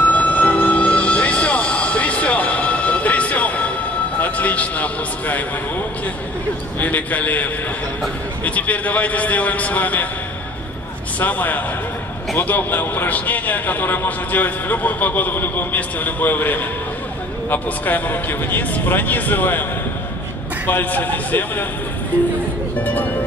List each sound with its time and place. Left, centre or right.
0.0 s music: left
4.2 s a sound: left
6.8 s a man's voice: left
8.5 s a man's voice: left
11.1 s a man's voice: left
20.6 s a man's voice: left
22.8 s speech: left